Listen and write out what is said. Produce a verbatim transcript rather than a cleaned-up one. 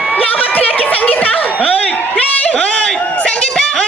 ಯಾವ ಕ್ರಿಯಕ್ಕೆ ಸಂಗೀತ? ಏಯ್! ಏಯ್! ಏಯ್! ಸಂಗೀತ.